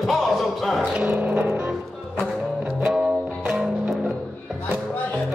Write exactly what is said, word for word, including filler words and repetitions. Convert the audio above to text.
Guitar sometime.